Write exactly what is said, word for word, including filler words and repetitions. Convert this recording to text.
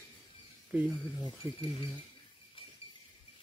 ពីរដងខ្វិចនេះវា។